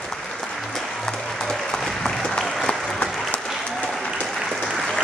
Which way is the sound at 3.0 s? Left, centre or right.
Left.